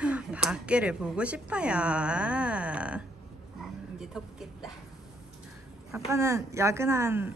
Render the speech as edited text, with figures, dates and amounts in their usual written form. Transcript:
밖에를 보고 싶어요. 이제 덥겠다. 아빠는 야근한.